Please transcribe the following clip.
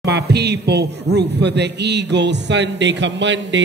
My people root for the Eagles Sunday come Monday.